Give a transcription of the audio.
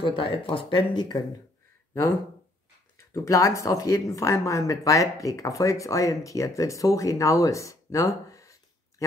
Oder etwas bändigen. Ne? Du planst auf jeden Fall mal mit Weitblick, erfolgsorientiert, willst hoch hinaus. Ne?